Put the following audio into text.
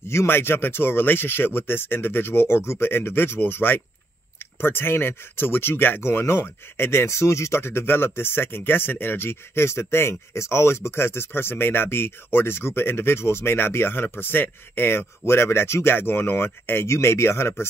You might jump into a relationship with this individual or group of individuals, right? Pertaining to what you got going on. And then as soon as you start to develop this second guessing energy, here's the thing. It's always because this person may not be, or this group of individuals may not be 100% in whatever that you got going on, and you may be 100%